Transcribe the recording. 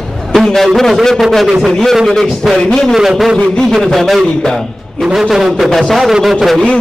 En algunas épocas decidieron el exterminio de los pueblos indígenas de América. Y nuestros antepasados, nuestros líderes.